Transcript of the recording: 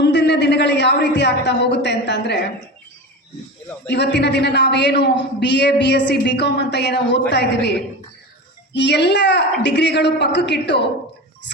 ಮುಂದಿನ ದಿನಗಳು ಯಾವ ರೀತಿ ಆಗ್ತಾ ಹೋಗುತ್ತೆ ಅಂತ ಅಂದ್ರೆ, ಇವತ್ತಿನ ದಿನ ನಾವೇನು BA, BSc, BCom ಅಂತ ಏನೋ ಓದ್ತಾ ಇದ್ದೀವಿ, ಈ ಎಲ್ಲ ಡಿಗ್ರಿಗಳು ಪಕ್ಕಕ್ಕಿಟ್ಟು.